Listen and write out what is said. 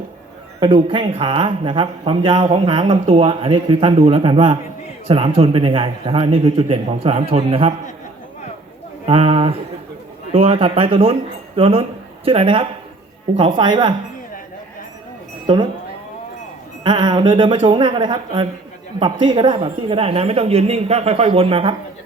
กระดูกแข้งขานะครับ ความยาวของหางลำตัว อันนี้คือท่านดูแล้วกันว่าฉลามชนเป็นยังไงนะครับอันนี้คือจุดเด่นของฉลามชนนะครับ ตัวถัดไปตัวนู้นชื่ออะไรนะครับภูเขาไฟป่ะ ตัวนู้น เดินเดินมาโชว์ข้างหน้าก็ได้ครับ ปรับที่ก็ได้ปรับที่ก็ได้นะไม่ต้องยืนนิ่งก็ค่อยๆวนมาครับ